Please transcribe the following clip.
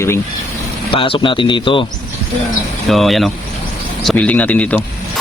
Ring. Pasok natin dito. So, yan o. Sa building natin dito.